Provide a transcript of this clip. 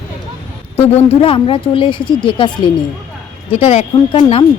তো বন্ধুরা, আমরা চলে এসেছি ডেকাস লেনে, যেটার এখনকার নাম